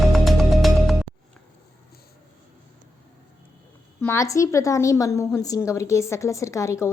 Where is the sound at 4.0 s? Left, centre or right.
Left.